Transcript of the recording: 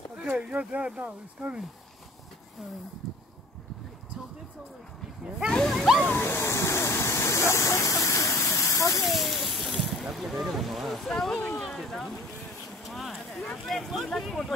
Okay, you're dead now. It's coming. Tilt it so like I can't. Okay. That's bigger than the last. That wasn't good. That wasn't good. Why?